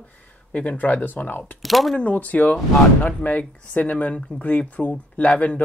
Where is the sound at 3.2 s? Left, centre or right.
Left.